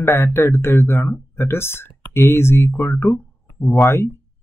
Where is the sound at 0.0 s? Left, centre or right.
Left.